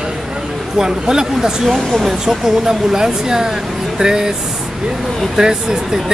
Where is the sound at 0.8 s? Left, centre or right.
Centre.